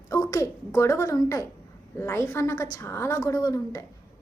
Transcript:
Okay, గొడవలు ఉంటాయి, life అన్నాక చాలా గొడవలు ఉంటాయి.